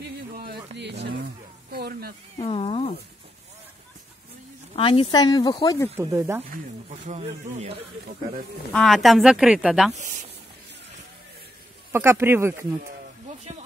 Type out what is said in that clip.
Прививают, лечат, кормят. А они сами выходят туда, да? Нет, пока. А, там закрыто, да? Пока привыкнут. В общем,